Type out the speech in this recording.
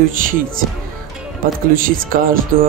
Подключить каждую.